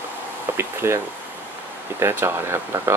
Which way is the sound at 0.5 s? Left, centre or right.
Right.